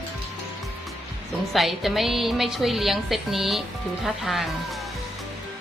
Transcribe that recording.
สงสัยจะไม่ช่วยเลี้ยงเซตนี้ดูท่าทาง